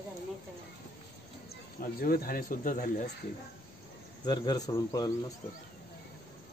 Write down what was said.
जीवितहानीसुद्धा झाली असती जर घर सोडून पळालं नसतं.